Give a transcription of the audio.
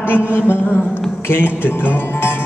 Demon came to go.